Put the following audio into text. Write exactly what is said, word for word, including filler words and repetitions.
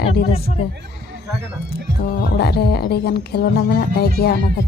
ᱟᱹᱰᱤ ᱨᱟᱹᱥᱠᱟᱹ᱾ ᱛᱚ ᱚᱲᱟᱜ ᱨᱮ ᱟᱹᱰᱤᱜᱟᱱ ᱠᱷᱮᱞᱳᱱᱟ ᱢᱮᱱᱟᱜ ᱛᱟᱭ ᱜᱮᱭᱟ, ᱚᱱᱟ।